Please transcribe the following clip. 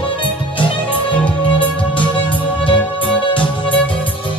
(no speech)